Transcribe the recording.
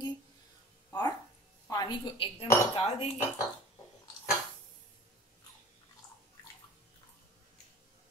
और पानी को एकदम निकाल देंगे।